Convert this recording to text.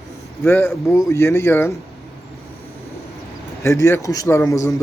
Ve bu yeni gelen hediye kuşlarımızın.